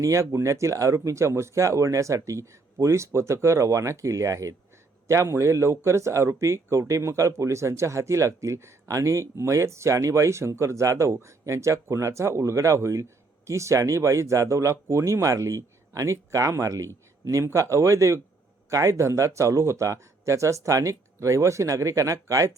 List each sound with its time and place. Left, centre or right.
0.0 s speech: right